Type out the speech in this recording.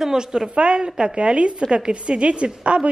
Думаю, что Рафаэль, как и Алиса, как и все дети,